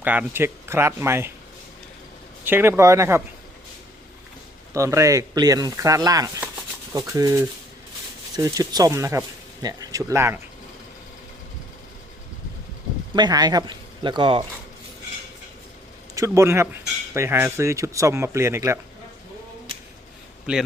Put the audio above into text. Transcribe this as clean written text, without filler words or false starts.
การเช็คคลัตช์ใหม่ เช็คเรียบร้อยนะครับ ตอนแรกเปลี่ยนคลัตช์ล่าง ก็คือ ซื้อชุดส้มนะครับ เนี่ยชุดล่าง ไม่หายครับ แล้วก็ ชุดบนครับ ไปหาซื้อชุดส้มมาเปลี่ยนอีกแล้ว เปลี่ยน